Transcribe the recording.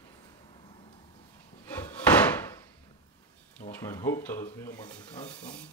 Dan was mijn hoop dat het er heel makkelijk uitkwam.